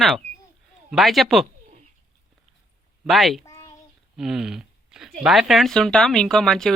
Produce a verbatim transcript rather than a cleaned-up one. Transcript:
Bye చెప్పు. Bye bye friends, ఉంటాం. ఇంకో మంచి.